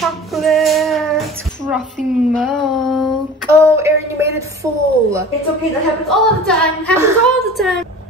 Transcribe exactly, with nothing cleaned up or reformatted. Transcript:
Chocolate, frothy milk. Oh, Erin, you made it full. It's okay, that happens all the time. Happens all the time.